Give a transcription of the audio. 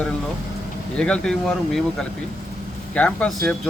ఆధ్వర్యంలో eagle team వారు మేము కలిపి క్యాంపస్ సేఫ్.